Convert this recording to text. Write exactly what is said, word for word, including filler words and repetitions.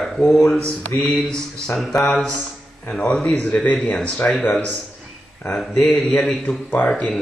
Kols, Bhils, Santals and all these rebellions, tribals, uh, they really took part in.